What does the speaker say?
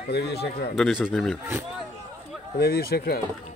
Pa ne vidiš ekran. Da nisam snimio. Pa ne vidiš ekran.